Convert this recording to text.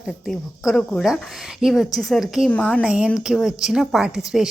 ప్రతి ఒక్కరు కూడా. ఇవి వచ్చేసరికి మా నయన్కి వచ్చిన పార్టిసిపేషన్.